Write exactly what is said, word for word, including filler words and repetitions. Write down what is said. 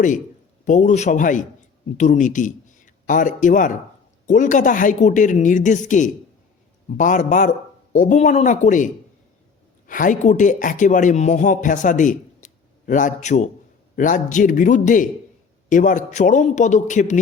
পৌরসভায় দুর্নীতি। আর এবার কলকাতা হাইকোর্টের নির্দেশকে বারবার অবমাননা করে হাইকোর্টে একেবারে মহা ফ্যাসাদে রাজ্য। রাজ্যের বিরুদ্ধে এবার চরম পদক্ষেপ।